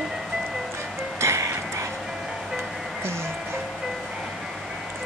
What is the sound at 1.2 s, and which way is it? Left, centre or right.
Music, right.